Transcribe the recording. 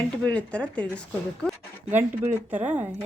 ಗಂಟು ಬೀಳೋ ಥರ ತಿರುಗಿಸ್ಕೋಬೇಕು. ಗಂಟು ಬೀಳೋ ಥರ.